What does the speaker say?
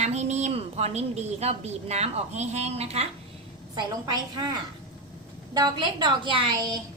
ำให้นิ่ม พอนิ่มดีก็บีบน้ำออกให้แห้งนะคะ ใส่ลงไปค่ะ ดอกเล็กดอกใหญ่